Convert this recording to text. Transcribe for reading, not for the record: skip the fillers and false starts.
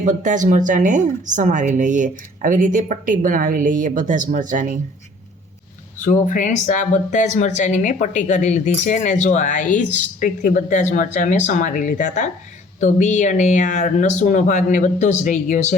બધા જ મરચાંને સમારી લઈએ. આવી રીતે પટ્ટી બનાવી લઈએ બધા જ મરચાંની. જો ફ્રેન્ડ્સ, આ બધા જ મરચાંની મેં પટ્ટી કરી લીધી છે અને જો આ એ જ ટ્રીકથી બધા જ મરચાં મેં સમારી લીધા હતા, તો બી અને આ નસુનો ભાગને બધો જ રહી ગયો છે.